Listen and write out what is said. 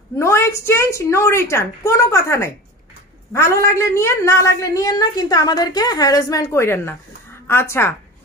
No exchange, no return, কোনো কথা নাই। ভালো লাগলে নিয়েন, না লাগলে নিয়েন না, কিন্তু আমাদেরকে হ্যারাসমেন্ট কইরেন না। আচ্ছা।